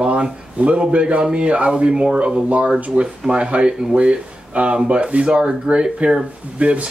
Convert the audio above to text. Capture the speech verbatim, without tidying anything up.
On. A little big on me. I would be more of a large with my height and weight, um, but these are a great pair of bibs.